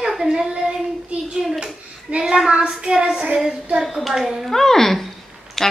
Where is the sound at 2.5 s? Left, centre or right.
Right.